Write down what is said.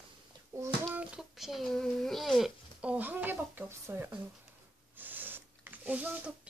웃음 토핑이 한 개밖에 없어요. 아유. 웃음 토핑.